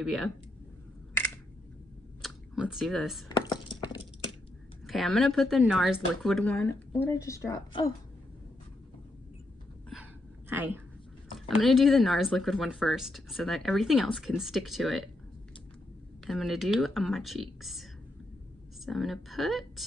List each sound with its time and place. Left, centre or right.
0.0 s speech: centre
2.2 s speech: centre
3.3 s a sound: centre
4.8 s speech: centre
10.5 s speech: centre
16.3 s speech: centre
18.9 s speech: centre